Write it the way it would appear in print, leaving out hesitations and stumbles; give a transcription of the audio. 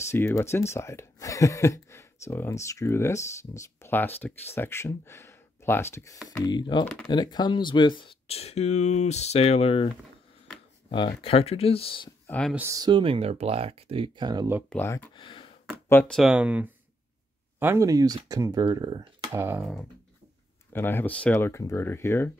See what's inside. So unscrew this, this plastic section, plastic feed. Oh, and it comes with two Sailor cartridges. I'm assuming they're black. They kind of look black. But I'm going to use a converter. And I have a Sailor converter here.